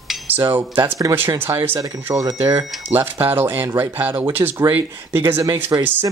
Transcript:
So that's pretty much your entire set of controls right there, left paddle and right paddle, which is great because it makes very simple.